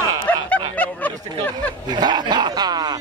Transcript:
Bring it over to the pool.